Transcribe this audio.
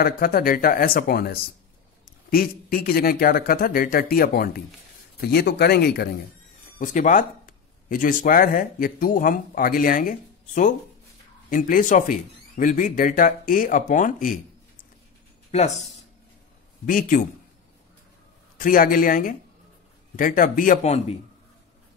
रखा था delta S upon S, T की जगह क्या रखा था? Delta T upon T. तो ये तो करेंगे ही करेंगे। उसके बाद ये जो स्क्वायर है, ये टू हम आगे ले आएंगे। So in place of a will be delta A upon A plus b cube, three आगे ले आएंगे, delta B upon B.